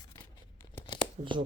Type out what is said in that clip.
Джокер.